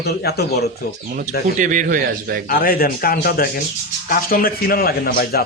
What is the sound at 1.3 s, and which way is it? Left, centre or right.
A man's voice, right.